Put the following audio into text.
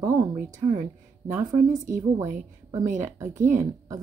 Jeroboam returned not from his evil way, but made again of